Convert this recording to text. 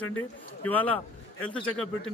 ఇవాళ health checkup పెట్టిన.